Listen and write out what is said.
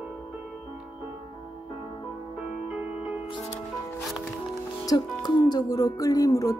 즉흥적으로 끌림으로.